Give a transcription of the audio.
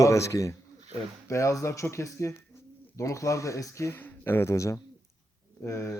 Çok eski. Beyazlar çok eski. Donuklar da eski. Evet hocam.